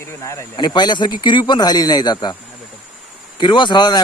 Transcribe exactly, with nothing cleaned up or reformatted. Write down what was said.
नाही राहिले. आणि पहिल्यासारखी किरवी पण राहिलेली नाहीत आता. किरवाच राहिला नाही.